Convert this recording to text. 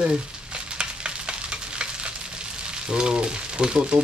So, kung tutubo.